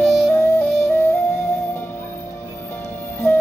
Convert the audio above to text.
(no speech)